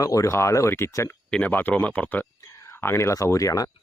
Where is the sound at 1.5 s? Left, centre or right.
Left.